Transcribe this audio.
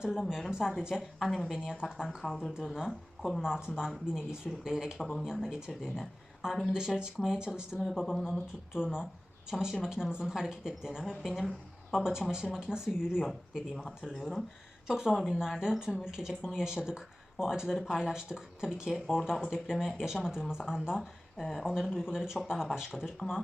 Hatırlamıyorum. Sadece annemin beni yataktan kaldırdığını, kolunun altından bir nevi sürükleyerek babamın yanına getirdiğini, abimin dışarı çıkmaya çalıştığını ve babamın onu tuttuğunu, çamaşır makinamızın hareket ettiğini ve benim "Baba, çamaşır makinesi yürüyor" dediğimi hatırlıyorum. Çok zor günlerde tüm ülkecek bunu yaşadık. O acıları paylaştık. Tabii ki orada o depremi yaşamadığımız anda onların duyguları çok daha başkadır ama.